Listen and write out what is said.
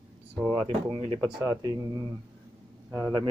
So ating pong ilipat sa ating lamesa.